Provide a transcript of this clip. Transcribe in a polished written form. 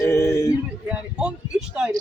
20, yani 13 daire.